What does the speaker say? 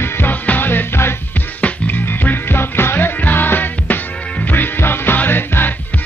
Come out at night. Freaks come out at night. Freaks come out at night.